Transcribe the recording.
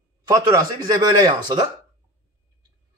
Faturası bize böyle yansıdı.